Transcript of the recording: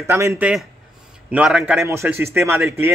Correctamente. No arrancaremos el sistema del cliente.